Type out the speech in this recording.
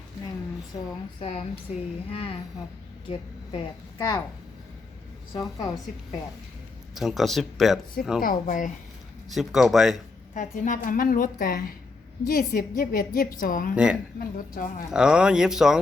หนึ่ง สอง สาม สี่ ห้า หก เจ็ด แปด เก้า สองเก้า 18 สองเก้า 18 19 ใบ 19 ใบ ถ้าสินับอันมันหลุดกะ 20 21 22 เนี่ย มันหลุดสองอัน อ๋อ 22